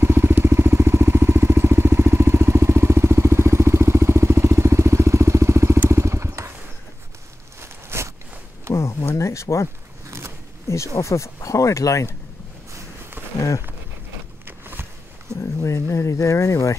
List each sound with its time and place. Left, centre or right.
0.0 s vehicle: right
5.9 s motorcycle: right
7.6 s walk: right
8.7 s a sound: left
10.0 s a sound: right
10.7 s speech: left
14.4 s walk: right
15.6 s speech: left